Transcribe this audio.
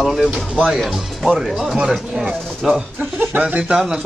On niin vaiennut. Morjesta, morjesta. No, mä sitten annan.